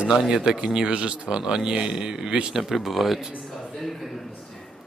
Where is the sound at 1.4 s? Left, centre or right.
Right.